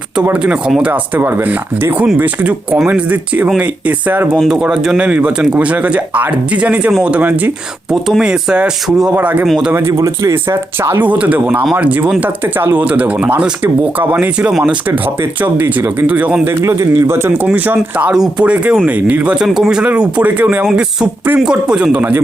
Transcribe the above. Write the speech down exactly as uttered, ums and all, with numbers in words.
চতুর্থবারের জন্য ক্ষমতায় আসতে পারবেন না। দেখুন, বেশ কিছু কমেন্টস দিচ্ছি এবং এই এসআইআর বন্ধ করার জন্য নির্বাচন কমিশনের কাছে আর্জি জানিয়েছে মমতা ব্যানার্জি। প্রথমে এসআইআর শুরু হবার আগে মমতা ব্যানার্জি বলেছিল, এসআইআর চালু হতে দেবো না, আমার জীবন থাকতে চালু হতে দেবো না। মানুষকে বোকা বানিয়েছিল, মানুষকে ঢপের চপ দিয়েছিল। কিন্তু যখন দেখলো যে নির্বাচন কমিশন তার উপরে কেউ নেই, নির্বাচন কমিশনের উপরে কেউ নেই, এমনকি সুপ্রিম কোর্ট পর্যন্ত না, যে।